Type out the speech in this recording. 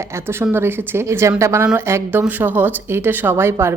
এত সুন্দর এসেছে। এই জ্যামটা বানানো একদম সহজ, এইটা সবাই পারবে।